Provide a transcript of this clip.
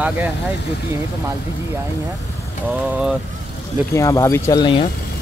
आ गए हैं, जो कि यहीं पर मालती जी आई हैं। और देखिए यहाँ भाभी चल रही हैं।